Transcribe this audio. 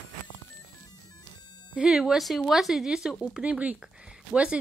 What is this opening brick? What is